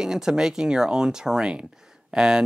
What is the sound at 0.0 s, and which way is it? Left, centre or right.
Speech, centre.